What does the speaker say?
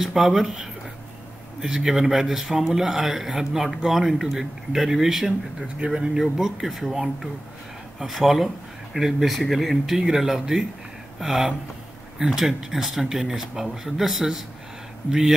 Power is given by this formula. I have not gone into the derivation. It is given in your book if you want to follow. It is basically integral of the instantaneous power. So this is Vm.